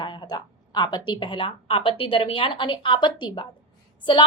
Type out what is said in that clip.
હતા. આપત્તિ પહેલા, આપત્તિ દરમિયાન અને આપત્તિ બાદ.